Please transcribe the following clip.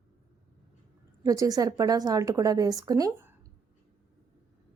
రుచికి సరిపడా సాల్ట్ కూడా వేసుకుని.